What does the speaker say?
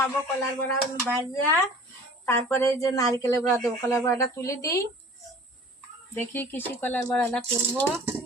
কলার বড়া ভাজা, তারপরে যে নারকেলের বড়া দেবো। কলার বড়াটা তুলে দিই, দেখি কৃষি কলার বড়াটা তুলবো।